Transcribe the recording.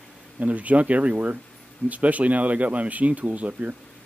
And there's junk everywhere, especially now that I got my machine tools up here.